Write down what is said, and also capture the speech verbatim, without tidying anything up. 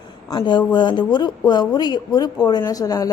அந்த அந்த உரு உரு உரு போடணும்னு சொல்லுவாங்கள்ல.